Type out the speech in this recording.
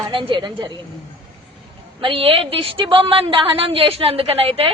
దహనం చేయడం జరిగింది. మరి ఏ దిష్టి బొమ్మను దహనం చేసినందుకనైతే.